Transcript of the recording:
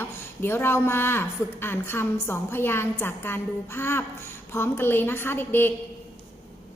เดี๋ยวเรามาฝึกอ่านคำสองพยางค์จากการดูภาพพร้อมกันเลยนะคะเด็กๆ